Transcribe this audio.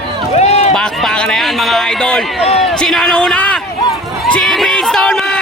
Bakbakan na yan, mga idol. Sino ang una? Si Bridgestone, mga